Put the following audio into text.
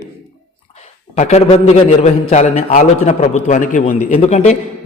పకడ్బందీగా నిర్వహించాలనే ఆలోచన ప్రభుత్వానికి ఉంది. ఎందుకంటే